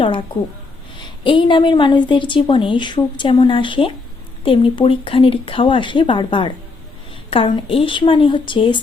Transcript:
লড়াকু। এই নামের মানুষদের জীবনে সুখ যেমন আসে, তেমনি পরীক্ষা নিরীক্ষাও আসে বারবার। কারণ এস মানে হচ্ছে।